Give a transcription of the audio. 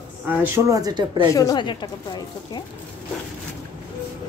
16,000 টাকা প্রাইস। 16,000 টাকা প্রাইস, ওকে।